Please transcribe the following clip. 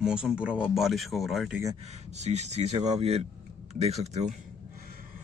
मौसम पूरा बारिश का हो रहा है, ठीक है। शीशे का आप ये देख सकते हो।